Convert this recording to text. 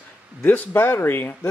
This battery,